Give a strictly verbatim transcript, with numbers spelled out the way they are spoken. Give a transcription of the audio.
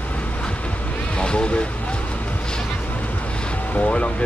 嘛无卖，五个人。